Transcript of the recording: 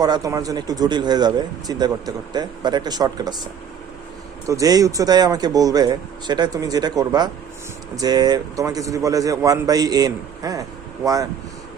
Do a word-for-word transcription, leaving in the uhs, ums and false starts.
করা তোমার জন্য একটু জটিল হয়ে যাবে চিন্তা করতে করতে, বাট একটা শর্টকাট আছে। তো যেই উচ্চতায় আমাকে বলবে, সেটা তুমি যেটা করবা যে তোমাকে যদি বলে যে one by N, হ্যাঁ, ওয়ান।